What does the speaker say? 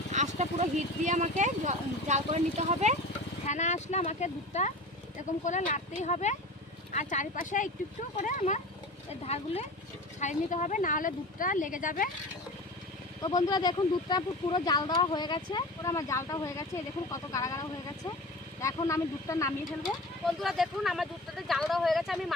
আঁচটা পুরো হিট দিয়ে আমাকে জাল করে নিতে হবে। ফেনা আসলে আমাকে দুধটা এরকম করে নাড়তেই হবে, আর চারিপাশে একটু একটু করে আমার ধারগুলো ছাড়িয়ে নিতে হবে, না হলে দুধটা লেগে যাবে। তো বন্ধুরা দেখুন দুধটা পুরো জাল দেওয়া হয়ে গেছে, পুরো আমার জালটা হয়ে গেছে। এই দেখুন কত গাড়া গাড়া হয়ে গেছে। এখন আমি দুধটা নামিয়ে ফেলবো। বন্ধুরা দেখুন আমার দুধটাতে জাল দেওয়া হয়ে গেছে। আমি।